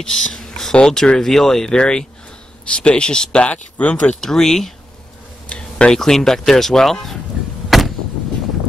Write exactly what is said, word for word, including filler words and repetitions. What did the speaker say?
Fold to reveal a very spacious back, room for three. Very clean back there as well.